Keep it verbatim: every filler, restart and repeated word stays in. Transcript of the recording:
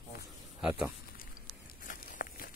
Attends.